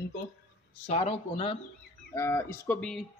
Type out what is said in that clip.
इनको सारों को ना इसको भी।